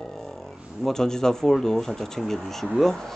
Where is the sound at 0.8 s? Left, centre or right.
Centre.